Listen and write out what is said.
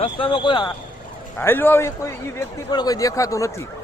રસ્તામાં કોઈ હાલ્યો આવે કોઈ એ વ્યક્તિ પણ કોઈ દેખાતું નથી.